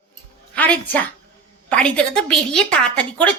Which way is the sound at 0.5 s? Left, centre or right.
Centre.